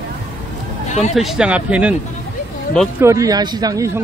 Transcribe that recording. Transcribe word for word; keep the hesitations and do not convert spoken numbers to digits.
끈토 시장 앞에는 먹거리 야시장이 형.